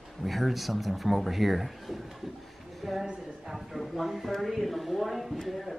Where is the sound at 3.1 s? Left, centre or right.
Centre.